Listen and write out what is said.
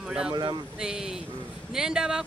Mulago. Mulamu. Nendaba.